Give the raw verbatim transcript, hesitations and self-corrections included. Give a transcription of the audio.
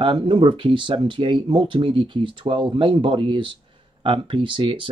Um, number of keys seventy-eight, multimedia keys twelve, main body is um, P C, it's